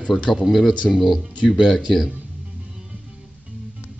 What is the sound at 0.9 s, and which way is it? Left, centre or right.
Speech, centre.